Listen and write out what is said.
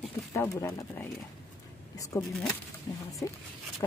कितना बुरा लग रहा है ये, इसको भी मैं यहाँ से।